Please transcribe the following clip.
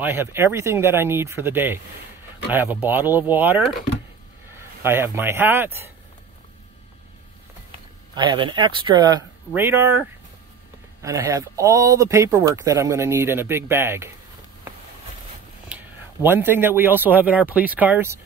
I have everything that I need for the day. I have a bottle of water. I have my hat. I have an extra radar, and I have all the paperwork that I'm going to need in a big bag. One thing that we also have in our police cars